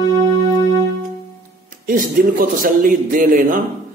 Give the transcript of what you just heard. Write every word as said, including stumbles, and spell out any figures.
इस दिल को तसल्ली दे लेना।